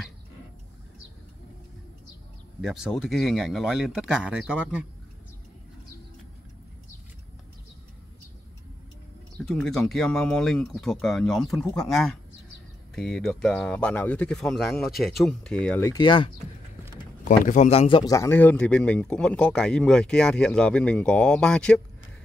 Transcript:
Đẹp xấu thì cái hình ảnh nó nói lên tất cả đây các bác nhé. Nói chung cái dòng Kia Morning cũng thuộc nhóm phân khúc hạng A. Thì được bạn nào yêu thích cái form dáng nó trẻ trung thì lấy Kia. Còn cái form dáng rộng rãi hơn thì bên mình cũng vẫn có cả i10. Kia thì hiện giờ bên mình có 3 chiếc.